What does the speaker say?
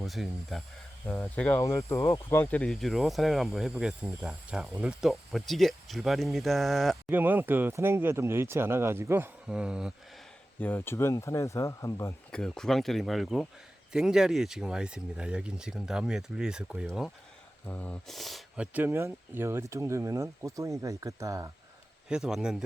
모습입니다. 제가 오늘 또 구강자리 위주로 산행을 한번 해보겠습니다. 자, 오늘 또 멋지게 출발입니다. 지금은 그 산행지가 좀 여의치 않아 가지고 주변 산에서 한번 그 구강자리 말고 생자리에 지금 와 있습니다. 여긴 지금 나무에 둘려 있었고요. 어쩌면 어디 정도면은 꽃송이가 있겠다 해서 왔는데.